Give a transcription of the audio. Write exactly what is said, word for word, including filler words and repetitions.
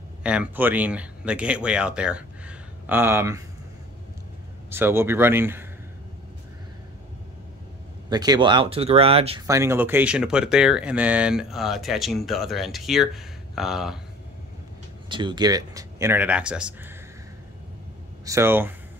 and putting the gateway out there. Um, so we'll be running the cable out to the garage, finding a location to put it there, and then, uh, attaching the other end here, uh, to give it internet access. So